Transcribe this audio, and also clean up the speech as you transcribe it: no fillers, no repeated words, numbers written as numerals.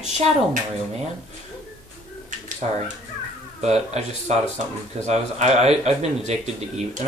Shadow Mario, man. Sorry. But I just thought of something because I've been addicted to Evo.